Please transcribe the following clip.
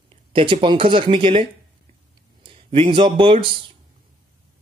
त्याचे पंख जखमी केले. Wings of birds.